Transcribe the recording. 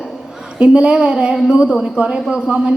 ഇന്നലെ വരായിരുന്നു തോന്നി. കുറേ പെർഫോമൻസ്.